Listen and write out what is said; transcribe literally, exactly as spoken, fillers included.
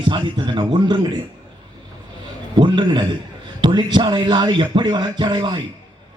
சாதித்தது என்ன? ஒன்றும் கிடையாது, ஒன்றும் கிடையாது. தொழிற்சாலை இல்லாத எப்படி வளர்ச்சி அடைவாய்?